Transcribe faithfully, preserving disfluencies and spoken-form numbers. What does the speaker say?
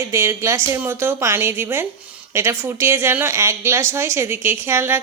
দেড় গ্লাসের মতো পানি দিবেন। এটা ফুটিয়ে যেন এক গ্লাস হয় সেদিকে খেয়াল রাখ।